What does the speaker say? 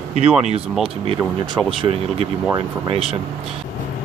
You do want to use a multimeter when you're troubleshooting. It'll give you more information.